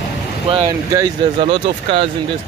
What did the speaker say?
Well, and guys, there's a lot of cars in this.